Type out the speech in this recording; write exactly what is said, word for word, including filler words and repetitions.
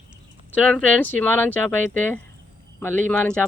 చూడండి ఫ్రెండ్స్, విమానం చేప అయితే మళ్ళీ విమానం చేప.